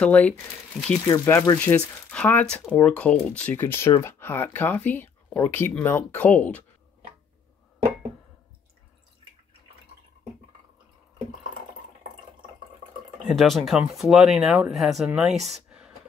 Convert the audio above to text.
And keep your beverages hot or cold. So you could serve hot coffee or keep milk cold. It doesn't come flooding out. It has a nice